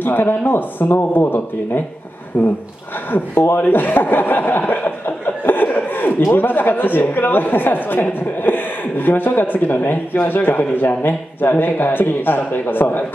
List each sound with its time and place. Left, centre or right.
0.0 s speech: left